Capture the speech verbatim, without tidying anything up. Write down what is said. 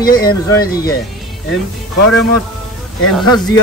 یه امضای دیگه. ام... کار ما امضا زیاد.